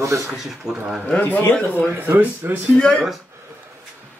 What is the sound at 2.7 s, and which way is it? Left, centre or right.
Speech, centre.